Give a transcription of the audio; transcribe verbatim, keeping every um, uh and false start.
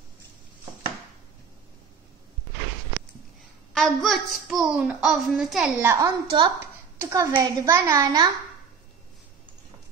A good spoon of Nutella on top to cover the banana.